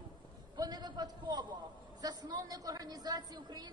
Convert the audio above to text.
Бо не випадково засновник організації України.